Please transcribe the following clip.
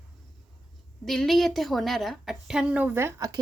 दिल्ली येथे होणाऱ्या 98व्या अखिल.